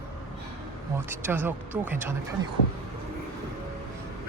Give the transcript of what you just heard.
뭐 뒷좌석도 괜찮은 편이고.